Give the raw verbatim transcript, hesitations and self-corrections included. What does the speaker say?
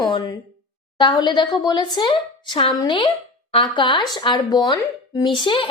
তাহলে দেখো বলেছে সামনে আকাশ আর বন মিশে।